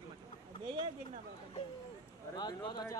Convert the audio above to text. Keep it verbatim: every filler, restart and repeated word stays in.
यही है, देखना पड़ता है। अरे विनोद भाई।